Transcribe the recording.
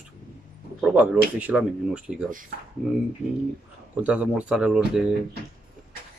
Probabil or fi și la mine, nu știu exact. Contează mult starea lor de.